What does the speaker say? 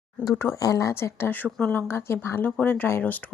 দুটো এলাচ, একটা শুকনো লঙ্কাকে ভালো করে ড্রাই রোস্ট।